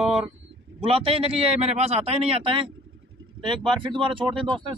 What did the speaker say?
और बुलाते ही नहीं कि ये मेरे पास आता ही नहीं आता है। तो एक बार फिर दोबारा छोड़ते हैं दोस्तों।